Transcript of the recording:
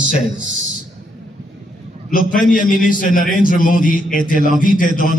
Française. Le Premier ministre Narendra Modi était l'invité d'honneur.